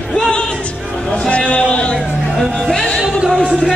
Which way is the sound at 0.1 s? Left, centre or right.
Centre.